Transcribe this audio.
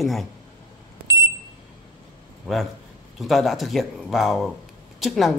Tiến hành. Vâng, chúng ta đã thực hiện vào chức năng.